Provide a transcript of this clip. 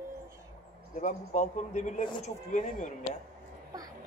Bir de ben bu balkonun demirlerine çok güvenemiyorum ya.